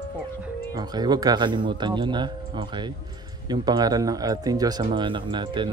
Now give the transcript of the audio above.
Po. Okay, huwag kakalimutan yun ha. Okay. Yung pangaral ng ating Diyos sa mga anak natin.